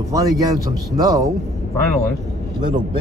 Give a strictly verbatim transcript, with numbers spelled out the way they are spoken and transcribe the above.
Finally getting some snow. Finally. A little bit.